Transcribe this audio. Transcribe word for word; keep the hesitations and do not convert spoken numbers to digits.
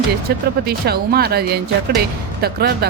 छत्रपती शाहू महाराज यांच्याकडे तक्रार दाखल.